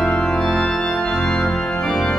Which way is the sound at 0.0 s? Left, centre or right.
Centre.